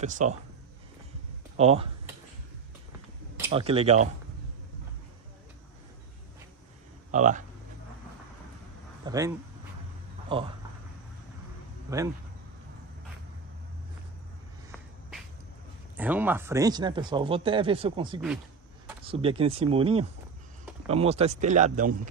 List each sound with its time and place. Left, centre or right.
0.0 s speech: right
1.6 s speech: centre
3.5 s speech: centre
7.1 s speech: right
9.0 s speech: centre
10.3 s speech: centre
11.9 s speech: centre
16.0 s speech: centre; by 22.1 s right